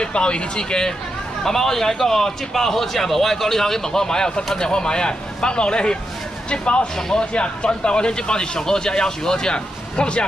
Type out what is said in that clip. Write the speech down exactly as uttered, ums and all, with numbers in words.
鲍鱼鱼翅鸡。妈妈，我是共你讲哦，这包好食无？我讲你通去问看觅啊，有较餐厅看觅啊。网路咧翕，这包上好食，全台湾这包是上好食，夭寿好食。控啥？